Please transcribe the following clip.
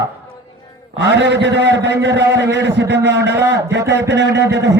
ఆరవ జత వారు బయలుదేరి రావాలి. 7 సిద్ధంగా ఉండాలా. జత అయిపోయిన వెంటనే జత.